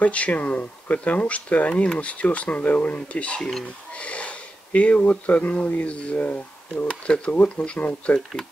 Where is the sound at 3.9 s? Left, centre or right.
Left.